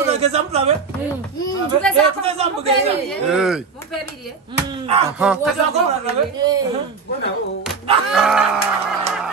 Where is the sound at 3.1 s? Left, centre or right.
Centre.